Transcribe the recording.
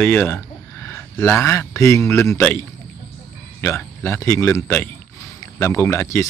Lá thiên linh tỵ. Rồi, lá thiên linh tỵ Lâm cũng đã chia.